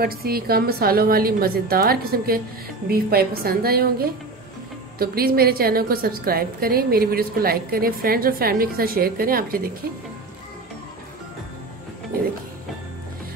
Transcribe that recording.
सी कम मसालों वाली मज़ेदार किस्म के बीफ पाई पसंद आए होंगे। तो प्लीज़ मेरे चैनल को सब्सक्राइब करें, मेरी वीडियोस को लाइक करें, फ्रेंड्स और फैमिली के साथ शेयर करें। आप ये देखिए, ये देखिए।